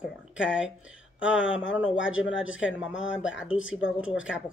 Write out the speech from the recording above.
Okay. I don't know why Gemini just came to my mind, but I do see Virgo, Taurus, Capricorn.